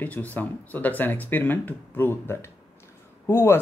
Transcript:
చూస్తాము. So that's an experiment to prove that. Who was